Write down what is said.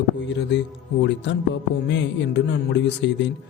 போகிறது, ஓடித்தான் பார்ப்போமே என்று நான் முடிவு செய்தேன்.